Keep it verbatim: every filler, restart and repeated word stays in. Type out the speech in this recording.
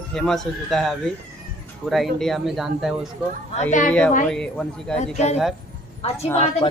Famous हो चुका है अभी, पूरा इंडिया में जानता है उसको। यही है वही वंशिका जी का घर। अच्छी बात है।